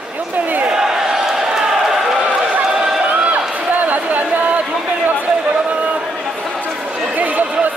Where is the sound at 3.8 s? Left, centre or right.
Right.